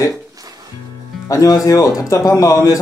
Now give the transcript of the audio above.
안녕하세요. 답답한 마음에.